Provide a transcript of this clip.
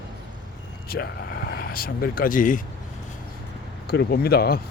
자, 상거리까지 걸어봅니다.